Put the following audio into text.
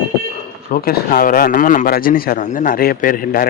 லோகேஷ் அவரை நம்ம ரஜினி சார் வந்து நிறைய பேர்.